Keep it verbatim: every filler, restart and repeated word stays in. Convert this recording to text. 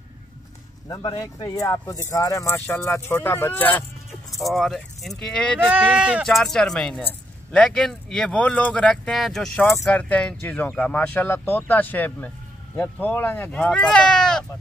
Number एक पे ये आपको दिखा रहे हैं, माशाल्लाह छोटा बच्चा है और इनकी एज तीन तीन चार चार महीने है, लेकिन ये वो लोग रखते हैं जो शौक करते हैं इन चीज़ों का। माशाल्लाह तोता शेप में या थोड़ा या घा पाता।